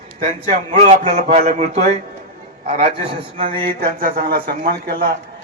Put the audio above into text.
त्यांच्यामुळं आपल्याला पाहायला मिळतोय. राज्य शासनाने त्यांचा चांगला सन्मान केला.